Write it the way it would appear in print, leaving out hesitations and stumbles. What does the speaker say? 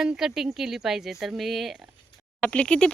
Cutting केली पाहिजे. तर मी आपली किती.